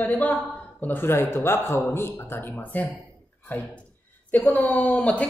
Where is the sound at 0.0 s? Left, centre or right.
Centre.